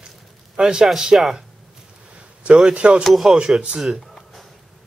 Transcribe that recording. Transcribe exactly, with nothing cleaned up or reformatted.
按下下，则会跳出候选字。